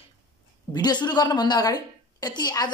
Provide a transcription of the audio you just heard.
Video सुरु गर्नुभन्दा अगाडि यति आज।